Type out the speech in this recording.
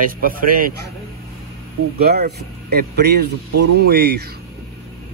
Mais para frente, o garfo é preso por um eixo.